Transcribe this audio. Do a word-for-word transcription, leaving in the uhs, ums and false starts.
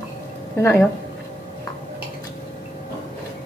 Enak ya.